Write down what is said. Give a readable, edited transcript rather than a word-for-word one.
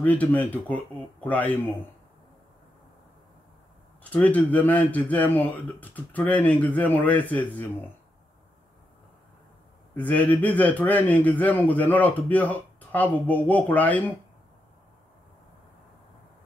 Treatment crime. Treat them, training them racism. They busy training them they know how to have war crime.